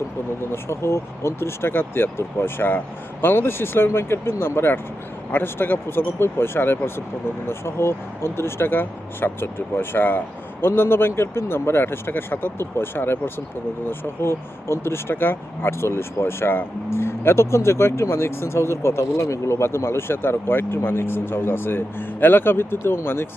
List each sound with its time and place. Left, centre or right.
0.5 s speech: left